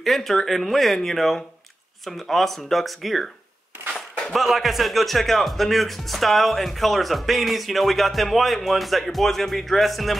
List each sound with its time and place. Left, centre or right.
0.0 s speech: centre
4.3 s speech: centre